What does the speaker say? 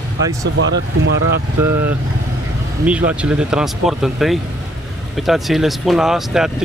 Hai să vă arăt cum arată mijloacele de transport întâi. Uitați, ei le spun la astea.